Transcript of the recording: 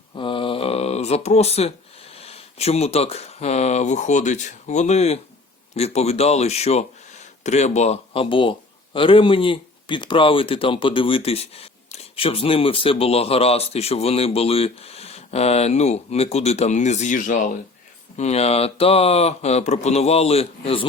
Запроси, чому так виходить, вони відповідали, що треба або ремені підправити, там подивитись, щоб з ними все було гаразд і щоб вони були, ну, нікуди там не з'їжджали. Та пропонували.